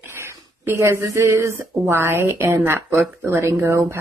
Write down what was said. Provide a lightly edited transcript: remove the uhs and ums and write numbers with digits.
Because this is why in that book, The Letting Go